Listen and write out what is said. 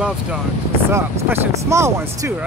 Love dogs. What's up? Especially the small ones too, right?